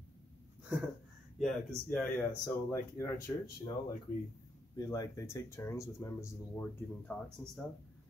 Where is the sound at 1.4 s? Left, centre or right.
Centre.